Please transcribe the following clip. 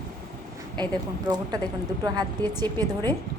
এই দেখুন রগরটা দেখুন, দুটো হাত দিয়ে চেপে ধরে।